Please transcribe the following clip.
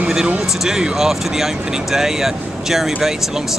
With it all to do after the opening day, Jeremy Bates alongside.